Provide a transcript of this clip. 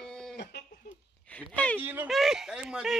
Mi get, you know. Can you imagine?